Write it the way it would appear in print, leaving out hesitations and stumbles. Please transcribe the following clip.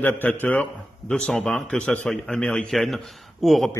Adaptateur 220, que ça soit américaine ou européenne.